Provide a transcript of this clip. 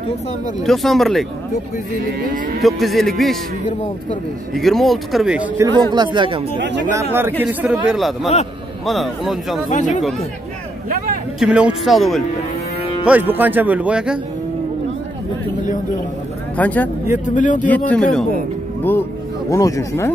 91lik. 91lik. 955 955 26 45. 26 45. Telefon qilasizlar akamizga. Narxlari kelishtirib beriladi. Mana. Mana 10-chamiz umumiy ko'rinishi. 2 million 300 savdo bo'libdi. Xo'sh, bu qancha bo'ldi, boy aka? 7 million deyapman. Qancha? 7 million deyapman. 7 million. Bu 10 shuni?